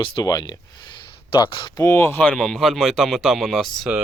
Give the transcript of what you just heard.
Користуванні. Так, по гальмам. Гальма і там, і там у нас.